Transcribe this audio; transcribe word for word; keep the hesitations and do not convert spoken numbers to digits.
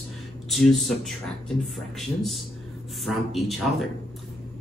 To subtracting fractions from each other.